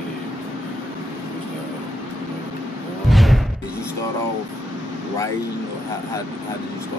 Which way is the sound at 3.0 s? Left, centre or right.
Centre.